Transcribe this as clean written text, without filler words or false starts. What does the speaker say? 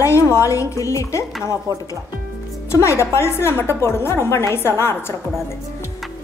தலையும் வாழையும் கிள்ளிட்டு நம்ம போட்டுக்கலாம். சும்மா இதை பல்ஸில் மட்டும் போடுங்க, ரொம்ப நைஸாலாம் அரைச்சிடக்கூடாது.